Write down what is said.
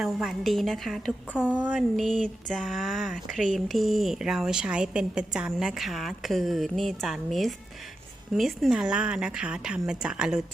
สวัสดีนะคะทุกคนนี่จ้าครีมที่เราใช้เป็นประจำนะคะ คือนี่จ้ามิสนาร่านะคะทำมาจากอะโล